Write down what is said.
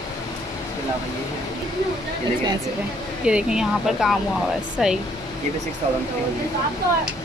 इसके अलावा ये है, एक्सपेंसिव है। ये देखें यहाँ पर काम हुआ हुआ है, सही। ये भी 6300।